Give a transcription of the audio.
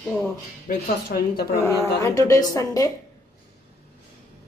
ও। Breakfast হয়নি, তারপর আমি And today Sunday.